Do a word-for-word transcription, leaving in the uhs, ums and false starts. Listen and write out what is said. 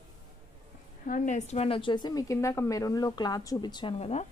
And next one వచ్చేసి మీకు ఇందాక మెరూన్లో క్లాత్ చూపించాను కదా.